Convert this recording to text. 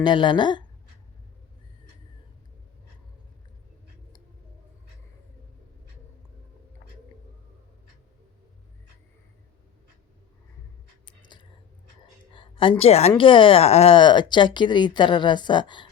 ಹಣ್ಣೆಲ್ಲನ. ಹಂಗೆ ಹಚ್ಚಾಕಿದ್ರೆ ಈ ಥರ ರಸ.